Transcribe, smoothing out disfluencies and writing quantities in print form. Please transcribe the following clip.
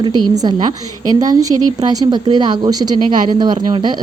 ഒരു ടീംസ് അല്ല. എന്തായാലും ശരി, ഇപ്രാവശ്യം ബക്രീദ് ആഘോഷിച്ചിട്ട് തന്നെ കാര്യം എന്ന് പറഞ്ഞുകൊണ്ട്.